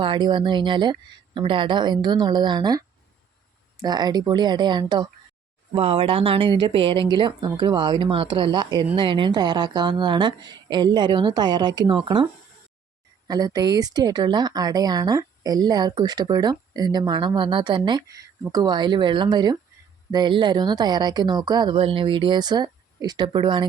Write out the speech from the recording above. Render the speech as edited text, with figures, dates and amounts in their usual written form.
വാടി വന്നു കഴിഞ്ഞാൽ നമ്മുടെ അട വെന്തു എന്നുള്ളതാണ്. അടിപൊളി അടയാണ് കേട്ടോ. വാവട എന്നാണ് ഇതിന്റെ പേരെങ്കിലും നമുക്ക് വാവിന് മാത്രമല്ല എന്ന് വേണേലും തയ്യാറാക്കാവുന്നതാണ്. എല്ലാവരും ഒന്ന് തയ്യാറാക്കി നോക്കണം. നല്ല ടേസ്റ്റി ആയിട്ടുള്ള അടയാണ്, എല്ലാവർക്കും ഇഷ്ടപ്പെടും. ഇതിന്റെ മണം വന്നാൽ തന്നെ നമുക്ക് വായിൽ വെള്ളം വരും. ഇതെല്ലാവരും ഒന്ന് തയ്യാറാക്കി നോക്കുക. അതുപോലെ തന്നെ വീഡിയോസ് ഇഷ്ടപ്പെടുവാണെങ്കിൽ.